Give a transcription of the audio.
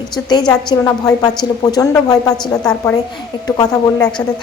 কিছুতেই যাচ্ছিল না, ভয় পাচ্ছিল, প্রচণ্ড ভয় পাচ্ছিল। তারপরে একটু কথা বললো, একসাথে।